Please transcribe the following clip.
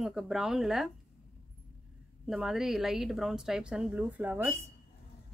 உங்களுக்கு ப்ரௌனில் இந்த மாதிரி light brown stripes and blue flowers.